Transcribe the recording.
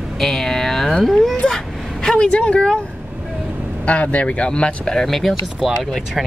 And how we doing, girl? There we go, much better. Maybe I'll just vlog like turning.